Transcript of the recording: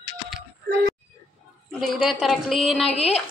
ನೋಡಿ, ಇದೇ ಥರ ಕ್ಲೀನಾಗಿ.